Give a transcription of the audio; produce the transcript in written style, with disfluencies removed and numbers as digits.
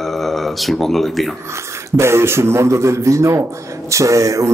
sul mondo del vino? Beh, sul mondo del vino c'è